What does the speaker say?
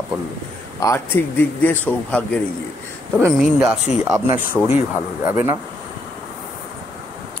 সাফল্য, আর্থিক দিক দিয়ে সৌভাগ্যের ইঙ্গিত। তবে মীন রাশি, আপনার শরীর ভালো যাবে না।